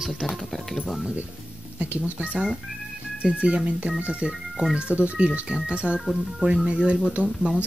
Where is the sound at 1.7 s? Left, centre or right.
Right.